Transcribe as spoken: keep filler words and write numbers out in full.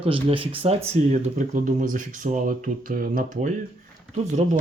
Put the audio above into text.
Також для фіксації, до прикладу, ми зафіксували тут напої. Тут зроблено.